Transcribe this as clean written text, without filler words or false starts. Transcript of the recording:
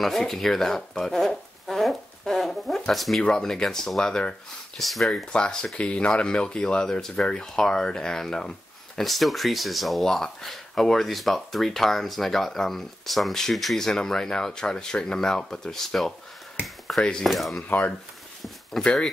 Know if you can hear that, but that's me rubbing against the leather. Just very plasticky, not a milky leather. It's very hard and still creases a lot. I wore these about 3 times, and I got some shoe trees in them right now to try to straighten them out, but they're still crazy hard. Very